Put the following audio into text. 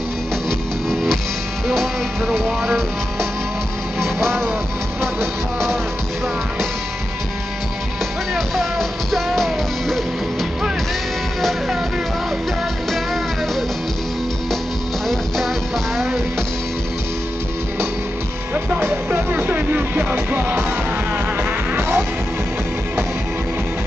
You wait for the water. By the step of silent sign. And you hurl stones. And here and have you all satisfied. Are you satisfied? You buy up everything you can buy.